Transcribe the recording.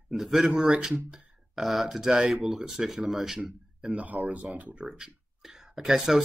in the vertical direction. Today we'll look at circular motion in the horizontal direction. Okay, so